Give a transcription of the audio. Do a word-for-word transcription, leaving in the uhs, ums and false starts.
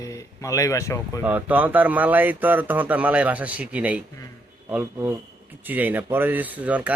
মালাই ভাষাও কই। ও, তখন তার মালাই তো আর তখন তার মালাই ভাষা শিখি নাই, অল্প কিচ্ছু যাই না। পরে যখন।